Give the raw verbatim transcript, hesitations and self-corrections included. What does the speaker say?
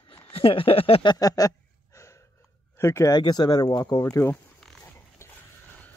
Okay, I guess I better walk over to him.